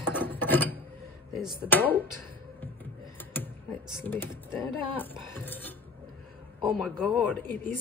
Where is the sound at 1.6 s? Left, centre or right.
Centre.